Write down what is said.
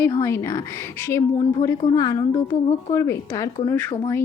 হয় না। সে মন ভরে কোনো আনন্দ উপভোগ করবে তার কোনো সময়।